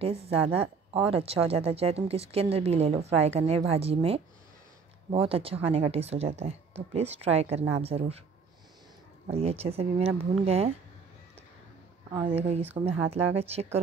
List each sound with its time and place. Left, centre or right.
0.0 s speech: right
9.3 s speech: right
12.1 s speech: right